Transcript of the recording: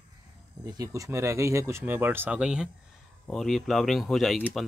देखिए कुछ में रह गई है, कुछ में बर्ड्स आ गई हैं और ये फ्लावरिंग हो जाएगी।